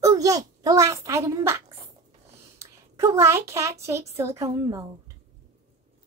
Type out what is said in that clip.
Oh yay, the last item in the box. Kawaii cat-shaped silicone mold.